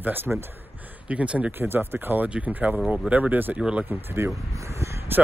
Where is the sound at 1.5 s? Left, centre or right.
Right.